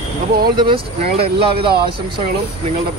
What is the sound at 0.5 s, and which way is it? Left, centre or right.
Speech, centre.